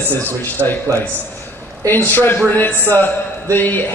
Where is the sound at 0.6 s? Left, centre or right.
Right.